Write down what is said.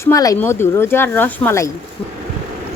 রসমালাই মধু, রোজার রসমালাই।